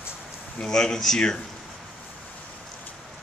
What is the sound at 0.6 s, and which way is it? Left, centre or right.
Speech, centre.